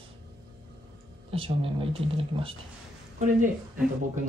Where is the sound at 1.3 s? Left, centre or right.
Centre.